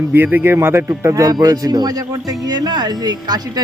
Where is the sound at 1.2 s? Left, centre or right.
Right.